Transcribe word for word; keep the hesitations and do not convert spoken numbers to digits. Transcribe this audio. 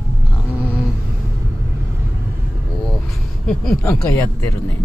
うん、おなんかやってるね。